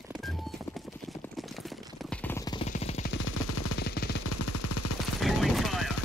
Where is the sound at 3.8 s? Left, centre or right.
Left.